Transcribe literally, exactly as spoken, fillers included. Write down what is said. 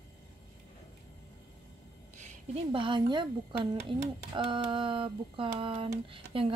Ini bahannya bukan ini, uh, bukan yang